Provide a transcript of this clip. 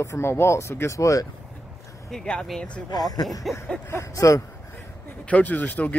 For my walk, so guess what? He got me into walking. So coaches are still getting.